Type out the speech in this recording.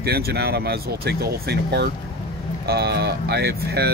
The engine out, I might as well take the whole thing apart. I have had